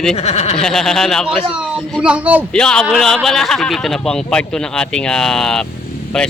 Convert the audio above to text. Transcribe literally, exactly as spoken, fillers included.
Na-press. Ang bunang ko. Yo, abo na pala. Dito na po ang part two ng ating ah,